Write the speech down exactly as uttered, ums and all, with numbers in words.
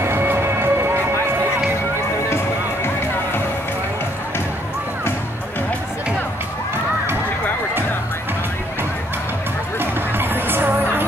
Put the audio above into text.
Two hours.